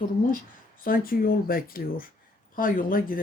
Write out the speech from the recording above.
Oturmuş sanki yol bekliyor. Ha yola.